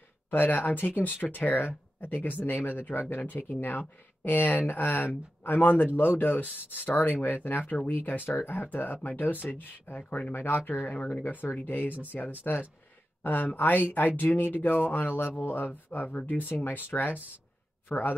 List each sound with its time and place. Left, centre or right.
0.3 s speech: left
10.3 s speech: left
10.9 s a man's voice: left